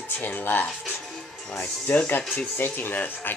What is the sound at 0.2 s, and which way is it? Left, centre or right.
Speech, left.